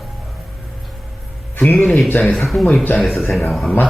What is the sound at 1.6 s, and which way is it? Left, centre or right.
Speech, left.